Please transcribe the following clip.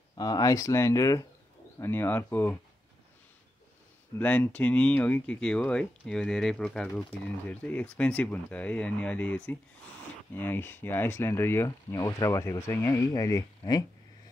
आइसल्यान्डर अनि अर्को ब्ल्यान्टिनी हो कि के के हो है। यो धेरै प्रकारको पिजन्सहरू चाहिँ एक्सपेन्सिभ हुन्छ है। अनि अहिले यो चाहिँ यहाँ यो आइसल्यान्डर यो यहाँ ओथ्रा बसेको छ यहाँ अहिले है।